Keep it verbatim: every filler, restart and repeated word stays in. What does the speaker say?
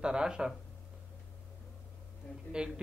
ته راشه.